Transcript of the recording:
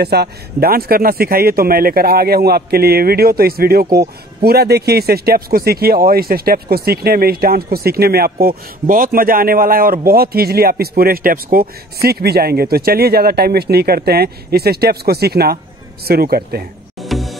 जैसा डांस करना सिखाइए। तो मैं लेकर आ गया हूं आपके लिए ये वीडियो। तो इस वीडियो को पूरा देखिए, इस स्टेप्स को सीखिए और इस स्टेप्स को सीखने में, इस डांस को सीखने में आपको बहुत मजा आने वाला है और बहुत ईजिली आप इस पूरे स्टेप्स को सीख भी जाएंगे। तो चलिए ज़्यादा टाइम वेस्ट नहीं करते हैं, इस स्टेप्स को सीखना शुरू करते हैं।